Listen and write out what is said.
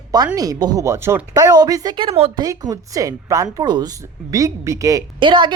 পাননি বহু বছর। তাই অভিষেকের মধ্যেই খুঁজছেন প্রাণপুরুষ বিগ বিকে। এর আগে।